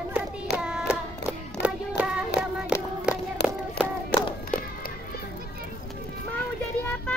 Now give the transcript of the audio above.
Setia, majulah ya maju menyerbu serbu. Mau jadi apa?